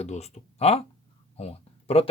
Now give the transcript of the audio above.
Доступ. А? От. Проте.